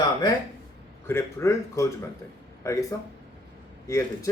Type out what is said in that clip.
다음에 그래프를 그어주면 돼. 알겠어? 이해됐지?